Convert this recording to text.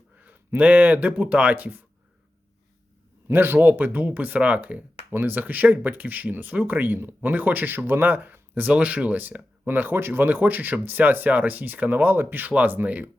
не депутатів, не жопи, дупи, сраки. Вони захищають батьківщину, свою країну. Вони хочуть, щоб вона залишилася. Вони хочуть, щоб ця російська навала пішла з нею.